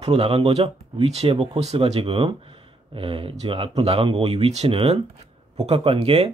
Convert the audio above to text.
앞으로 나간 거죠. whichever course가 지금 앞으로 나간 거고 이 which는 복합관계.